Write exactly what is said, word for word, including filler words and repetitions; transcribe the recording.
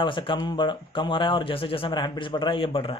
है वैसे कम कम हो रहा है, और जैसे जैसे मेरा हार्ट बीट बढ़ रहा है ये बढ़ रहा है।